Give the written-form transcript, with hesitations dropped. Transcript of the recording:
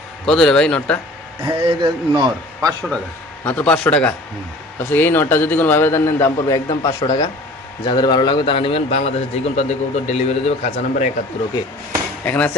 কত রে ভাই নটটা? হ্যাঁ, এটা নর, 500 টাকা। মাত্র 500 টাকা। দর্শক, এই নটটা যদি কোনো ভাবে নেন দাম পড়বে একদম 500 টাকা। যাদের ভালো লাগবে তারা নেবেন। বাংলাদেশের যে কোনো প্রান্তে কবুতর ডেলিভারি দেবে। খাঁচা নাম্বার 71। ওকে, এখানে আছে।